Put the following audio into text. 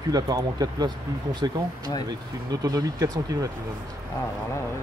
Apparemment 4 places plus conséquent, avec une autonomie de 400 km. Ah, alors là, ouais.